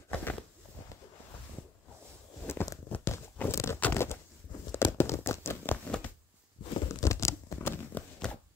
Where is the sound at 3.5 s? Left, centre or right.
Left.